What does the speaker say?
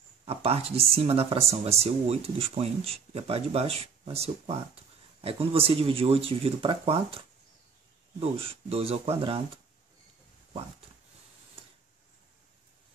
A parte de cima da fração vai ser o 8 do expoente e a parte de baixo vai ser o 4. Aí, quando você dividir 8 dividido para 4, 2. 2 ao quadrado, 4.